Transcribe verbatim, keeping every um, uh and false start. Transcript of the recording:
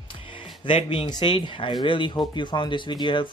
That being said, I really hope you found this video helpful.